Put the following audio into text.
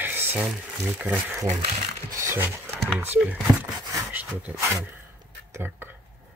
Сам микрофон. Все, в принципе, что-то там. Так.